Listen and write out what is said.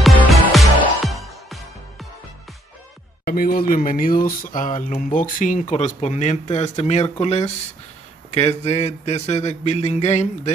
Amigos, bienvenidos al unboxing correspondiente a este miércoles, que es de DC Deck Building Game de